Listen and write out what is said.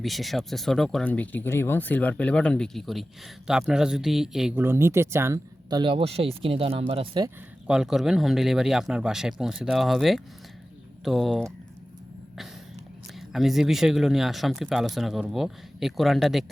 বিশ্বের সবচেয়ে ছোটো কোরআন বিক্রি করি এবং silver play button বিক্রি করি। তো আপনারা যদি এইগুলো নিতে চান তাহলে অবশ্যই স্ক্রিনে দেওয়া নাম্বার আছে, কল করবেন, হোম ডেলিভারি আপনার বাসায় পৌঁছে দেওয়া হবে। তো আমি যে বিষয়গুলো নিয়ে সংক্ষেপে আলোচনা করব, এই কোরআনটা দেখতে।